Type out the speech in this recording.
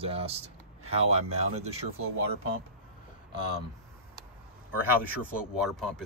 Asked how I mounted the SureFlo water pump, or how the SureFlo water pump